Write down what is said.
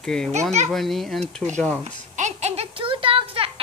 Okay, one bunny and two dogs. And the two dogs are.